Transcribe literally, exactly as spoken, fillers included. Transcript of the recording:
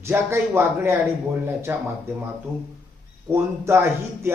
ज्या काही वागण्या आणि बोलण्याच्या माध्यमातून कोणताही त्या.